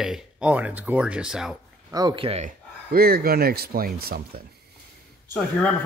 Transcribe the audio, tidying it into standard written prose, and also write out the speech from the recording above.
Oh, and it's gorgeous out. Okay, we're going to explain something. So if you remember